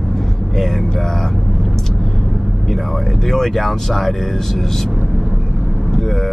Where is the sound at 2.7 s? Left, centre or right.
Centre.